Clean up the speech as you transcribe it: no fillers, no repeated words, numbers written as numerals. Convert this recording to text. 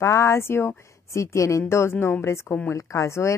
espacio, si tienen dos nombres como el caso de